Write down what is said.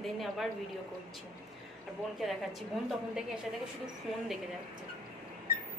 দেন আবার ভিডিও করছি আর বোনকে দেখাচ্ছি। বোন তখন থেকে এসে দেখে শুধু ফোন দেখে যাচ্ছে।